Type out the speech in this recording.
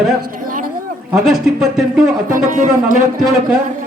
August 28, 1947ಕ್ಕೆ.